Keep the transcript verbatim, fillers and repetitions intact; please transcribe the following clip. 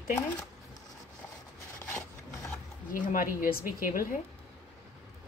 हैं। ये हमारी U S B cable है।